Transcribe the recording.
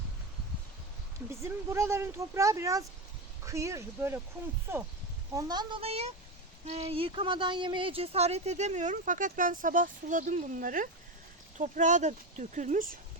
Bizim buraların toprağı biraz kıyır, böyle kumsu. Ondan dolayı yıkamadan yemeye cesaret edemiyorum. Fakat ben sabah suladım bunları. Toprağa da dökülmüş.